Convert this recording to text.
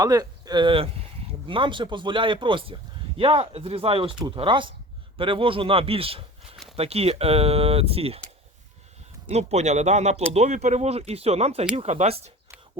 Але нам ще дозволяє простір. Я зрізаю ось тут раз, перевожу на більш такі ці, ну, поняли, да? На плодові перевожу, і все, нам ця гілка дасть.